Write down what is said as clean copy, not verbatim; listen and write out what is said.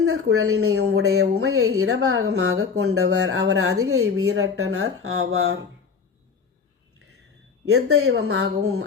குழலினையும் உடைய உமையை இடபாகமாக கொண்டவர். அவர் அதிகை வீரட்டனார் ஆவார். எத்தெய்வமாகவும்